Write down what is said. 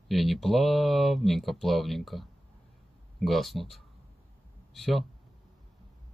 И они плавненько-плавненько гаснут. Все.